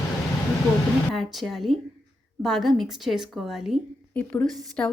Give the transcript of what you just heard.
ఈ పోపుని యాడ్ చేయాలి. బాగా మిక్స్ చేసుకోవాలి. ఇప్పుడు స్టవ్